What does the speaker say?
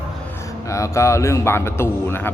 แล้วก็เรื่องบานประตูนะครับ